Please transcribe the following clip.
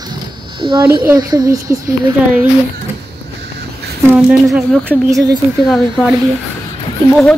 गाड़ी 120 की स्पीड में चल रही है। हाँ, दोनों साइड में 120 से कागज फाड़ दिया। ये बहुत।